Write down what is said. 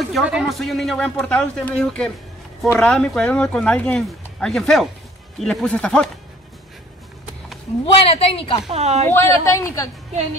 Yo como soy un niño buen portado, usted me dijo que forraba mi cuaderno con alguien feo. Y le puse esta foto. Buena técnica, buena técnica.